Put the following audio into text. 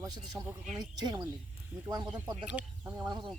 তোমার সাথে সম্পর্ক কোনো ইচ্ছেই আমার নেই। তুমি তোমার মতন পথ দেখো, আমি আমার মতন।